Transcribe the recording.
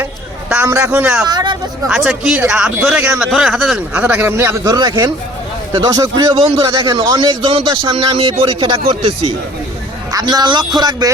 তা আমরা এখন আচ্ছা কি আপনি ধরে রাখেন, ধরে হাতে রাখেন, হাতে রাখেন, আপনি ধরে রাখেন। তো দর্শক প্রিয় বন্ধুরা দেখেন, অনেক জনতার সামনে আমি এই পরীক্ষাটা করতেছি, আপনারা লক্ষ্য রাখবেন।